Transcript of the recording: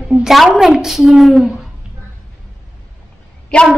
Daumenkino. Bjørn.